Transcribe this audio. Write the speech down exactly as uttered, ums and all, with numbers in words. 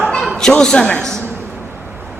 Chosen us.